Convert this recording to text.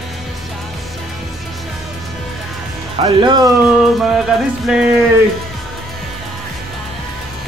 Hello mga ka-display!